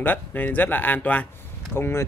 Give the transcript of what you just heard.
Đất nên rất là an toàn, không.